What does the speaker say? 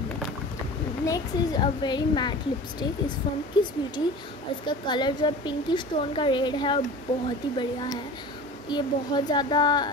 Next is a very matte lipstick, is from Kiss Beauty और इसका colour जो है पिंकिश टोन का रेड है और बहुत ही बढ़िया है। ये बहुत ज़्यादा।